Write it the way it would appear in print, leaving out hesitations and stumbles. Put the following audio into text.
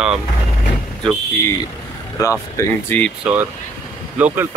जो कि rafting, jeeps और लोकल।